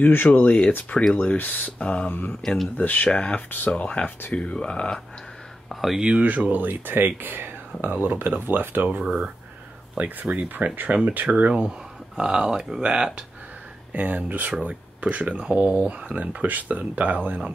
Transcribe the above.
Usually it's pretty loose in the shaft, so I'll have to, I'll usually take a little bit of leftover like 3D print trim material like that, and just sort of like push it in the hole and then push the dial in on.